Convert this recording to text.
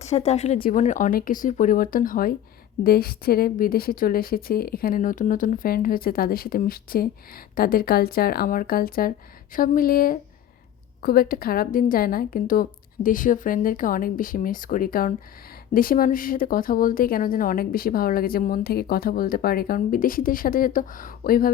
সাথে আসলে জীবনের অনেক কিছুই পরিবর্তন হয়। দেশ ছেড়ে বিদেশে চলে এসেছি, এখানে নতুন নতুন ফ্রেন্ড হয়েছে, তাদের সাথে মিশছি, তাদের কালচার আমার কালচার সব মিলিয়ে খুব একটা খারাপ দিন যায় না। কিন্তু দেশীয় ফ্রেন্ডদেরকে অনেক বেশি মিস করি, কারণ দেশি মানুষের সাথে কথা বলতেই কেন যেন অনেক বেশি ভালো লাগে, যে মন থেকে কথা বলতে পারি। কারণ বিদেশিদের সাথে তো ওইভাবে।